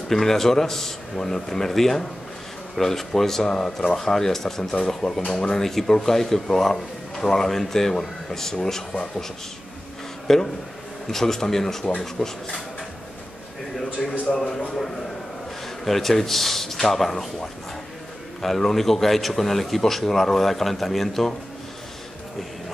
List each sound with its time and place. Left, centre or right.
0.1 s speech: centre
10.2 s speech: centre
14.2 s a man's voice: left
15.8 s a man's voice: centre